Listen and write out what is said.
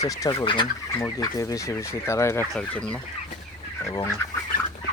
চেষ্টা করবেন মুরগিকে বেশি বেশি তাড়ায় রাখার জন্য এবং।